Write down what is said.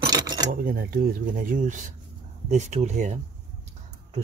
What we're gonna do is we're gonna use this tool here to